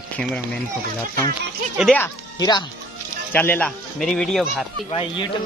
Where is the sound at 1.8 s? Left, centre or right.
Centre.